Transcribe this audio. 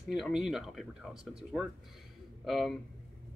You know, I mean, you know how paper towel dispensers work.